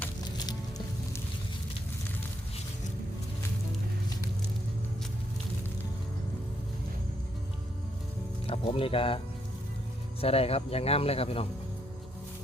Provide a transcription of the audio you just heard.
ครับผมนี่ก็ ใส่ได้ครับอย่างงามเลยครับพี่น้อง